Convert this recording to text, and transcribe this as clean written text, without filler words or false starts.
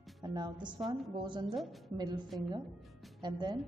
And now this one goes on the middle finger, and then